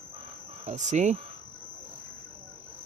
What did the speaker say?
Así.